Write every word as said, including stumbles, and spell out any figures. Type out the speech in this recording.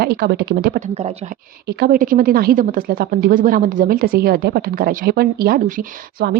एका बैठकीमध्ये पठण करायचे आहे. एका बैठकीमध्ये नाही जमत असल्यास आपण दिवसभरामध्ये जमेल तसे हे अध्याय पठण करायचे आहे. पण या दिवशी स्वामी.